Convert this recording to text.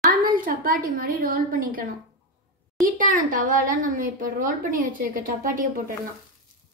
Normal chapati மாதிரி role பண்ணிக்கணும். ஹீட்டான தவால நம்ம இப்போ ரோல் பண்ணி வச்சிருக்க சப்பாத்தியை போட்டுடலாம்.